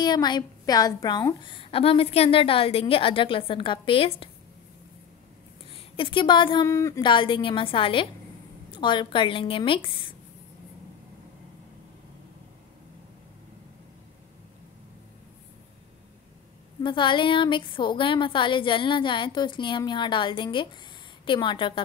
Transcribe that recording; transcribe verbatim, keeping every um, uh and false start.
हमारी प्याज ब्राउन। अब हम इसके अंदर डाल देंगे अदरक लहसुन का पेस्ट। इसके बाद हम डाल देंगे मसाले और कर लेंगे मिक्स। मसाले यहाँ मिक्स हो गए, मसाले जल ना जाएं तो इसलिए हम यहाँ डाल देंगे टमाटर का।